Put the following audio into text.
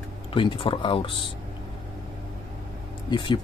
24 hours. If you